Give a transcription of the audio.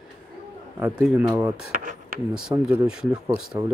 А ты виноват. На самом деле очень легко вставлять.